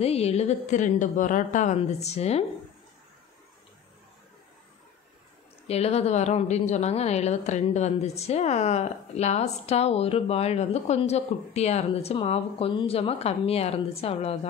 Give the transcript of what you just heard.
72 பரோட்டா வந்துச்சு. 70 வரும் அப்படின்னு சொன்னாங்க, ஆனால் 72 வந்துச்சு. லாஸ்ட்டாக ஒரு பால் வந்து கொஞ்சம் குட்டியாக இருந்துச்சு, மாவு கொஞ்சமாக கம்மியாக இருந்துச்சு, அவ்வளோதான்.